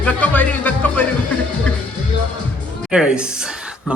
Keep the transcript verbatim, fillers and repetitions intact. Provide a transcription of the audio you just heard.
ഇതൊക്കെ വരും, ഇതൊക്കെ വരും. ഗൈസ്.